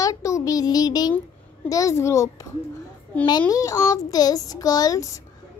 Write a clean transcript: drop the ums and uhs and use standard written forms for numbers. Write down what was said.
To be leading this group. Many of these girls.